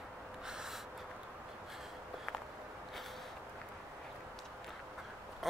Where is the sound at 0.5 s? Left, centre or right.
Centre.